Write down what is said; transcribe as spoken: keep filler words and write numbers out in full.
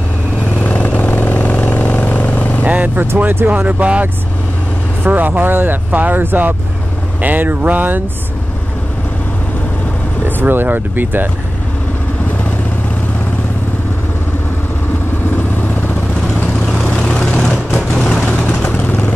And for twenty-two hundred bucks, for a Harley that fires up and runs, it's really hard to beat that.